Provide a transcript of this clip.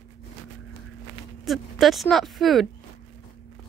That's not food.